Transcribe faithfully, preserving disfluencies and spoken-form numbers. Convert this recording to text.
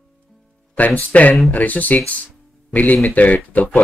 times ten raised to six millimeter to the fourth.